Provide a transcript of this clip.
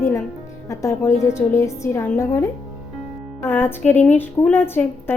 দিলাম। আর তারপরে যে চলে এসেছি রান্নাঘরে। আর আজকে রিমির স্কুল আছে, তাই।